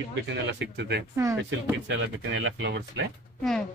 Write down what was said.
ಬೇಕಂದ್ರೆ ಎಲ್ಲ ಸಿಗ್ತದೆ. ಸ್ಪೆಷಲ್ ಕಿಟ್ಸ್ ಎಲ್ಲ ಬೇಕಂದ್ರೆ ಎಲ್ಲ ಫ್ಲವರ್ಸ್.